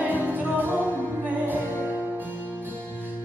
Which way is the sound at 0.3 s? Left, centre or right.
Right.